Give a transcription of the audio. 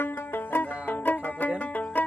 আপনারা আমাদের সাথে থাকেন।